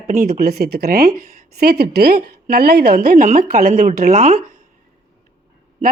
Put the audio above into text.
பண்ணி இதுக்குள்ளே சேர்த்துக்கிறேன். சேர்த்துட்டு நல்லா இதை வந்து நம்ம கலந்து விட்டுறலாம்.